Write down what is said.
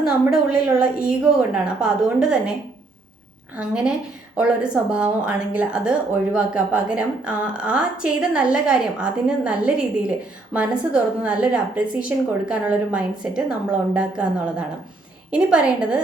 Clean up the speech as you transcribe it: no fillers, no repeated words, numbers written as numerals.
നമ്മുടെ ഉള്ളിലുള്ള ഈഗോ കൊണ്ടാണ്. അപ്പോൾ അതുകൊണ്ട് തന്നെ അങ്ങനെ ഉള്ളൊരു സ്വഭാവം ആണെങ്കിൽ അത് ഒഴിവാക്കുക. പകരം ആ ചെയ്ത നല്ല കാര്യം അതിന് നല്ല രീതിയിൽ മനസ്സ് തുറന്ന് നല്ലൊരു അപ്രിസിയേഷൻ കൊടുക്കാനുള്ളൊരു മൈൻഡ് സെറ്റ് നമ്മൾ ഉണ്ടാക്കുക എന്നുള്ളതാണ്. ഇനി പറയേണ്ടത്.